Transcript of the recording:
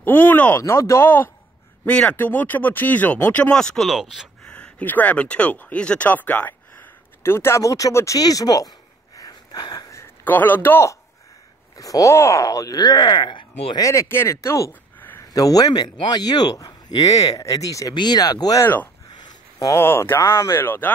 Uno, no dos. Mira, tú mucho machismo, mucho músculos. He's grabbing two. He's a tough guy. Tú estás mucho machismo. Coge los dos. Oh, yeah. Mujeres quieren tú. The women want you. Yeah. Él dice, mira, abuelo. Oh, dámelo, dámelo.